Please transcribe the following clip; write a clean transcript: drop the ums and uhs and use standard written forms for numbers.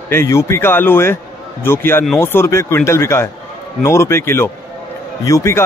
ये यूपी का आलू है जो कि आज 900 रुपये क्विंटल बिका है, 9 रुपये किलो यूपी का।